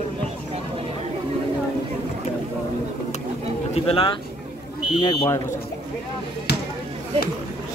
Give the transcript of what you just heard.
यति बेला 3-1 भएको छ।